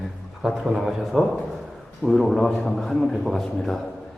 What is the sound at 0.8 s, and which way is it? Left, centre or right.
A man's voice, centre.